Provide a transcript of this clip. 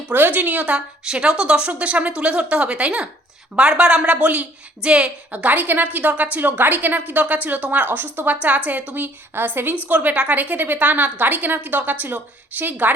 প্রয়োজনীয়তা সেটাও তো দর্শকদের সামনে তুলে ধরতে হবে, তাই না? বারবার আমরা বলি যে গাড়ি কেনার কি দরকার ছিল, গাড়ি কেনার কি দরকার ছিল, তোমার অসুস্থ বাচ্চা আছে, তুমি সেভিংস করবে, টাকা রেখে দেবে, তা না, গাড়ি কেনার কি দরকার ছিল? সেই গাড়ি।